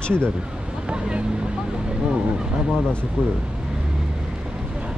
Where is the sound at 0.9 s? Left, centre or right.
Right.